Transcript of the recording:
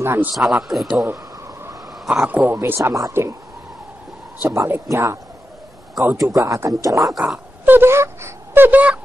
Dengan salak itu, aku bisa mati. Sebaliknya, kau juga akan celaka. Tidak, tidak.